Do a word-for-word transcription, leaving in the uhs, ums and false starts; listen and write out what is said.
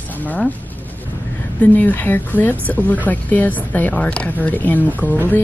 Summer. The new hair clips look like this. They are covered in glitter.